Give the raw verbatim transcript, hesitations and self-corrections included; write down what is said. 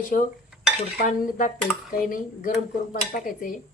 शेव थोडं पाणी टाकते, काही नाही, गरम करून पाणी टाकायचं आहे.